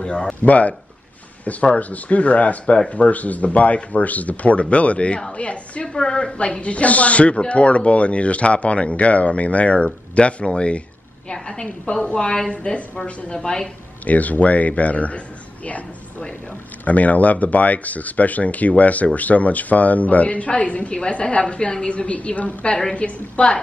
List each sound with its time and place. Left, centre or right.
0.0 s speech: centre
0.4 s a woman's voice: left; by 13.7 s centre
14.0 s speech: left